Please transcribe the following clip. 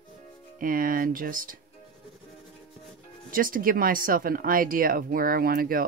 And just to give myself an idea of where I want to go.